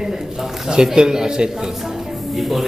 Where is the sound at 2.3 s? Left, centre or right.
Centre.